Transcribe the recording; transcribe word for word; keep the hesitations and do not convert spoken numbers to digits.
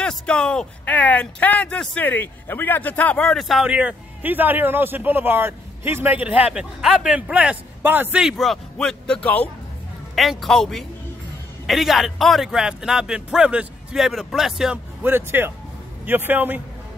Francisco and Kansas City. And we got the top artist out here. He's out here on Ocean Boulevard. He's making it happen. I've been blessed by Zebra with the GOAT and Kobe. And he got it autographed, and I've been privileged to be able to bless him with a tip. You feel me?